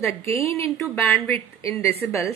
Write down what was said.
The gain into bandwidth in decibels.